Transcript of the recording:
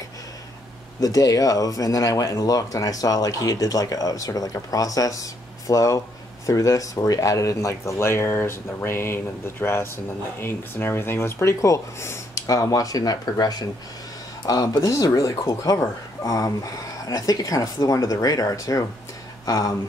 the day of, and then I went and looked and I saw like he did like a sort of like a process flow through this where he added in like the layers and the rain and the dress and then the inks and everything. It was pretty cool watching that progression. But this is a really cool cover, and I think it kind of flew under the radar too.